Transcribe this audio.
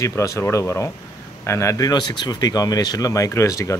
ப்ராசரோட வரும். And Adreno 650 காம்பினேஷனில் micro SD card.